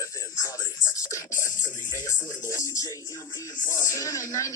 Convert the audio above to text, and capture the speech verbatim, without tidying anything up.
F M Providence. From the A Affordable W J M N Boston.